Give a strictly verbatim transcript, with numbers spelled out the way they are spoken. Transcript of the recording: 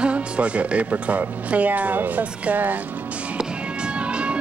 It's like an apricot. Yeah, that's good.